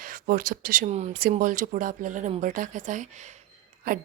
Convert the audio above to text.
व्हॉट्सअपच्या सिम्बॉलच्या पुढं आपल्याला नंबर टाकायचा आहे.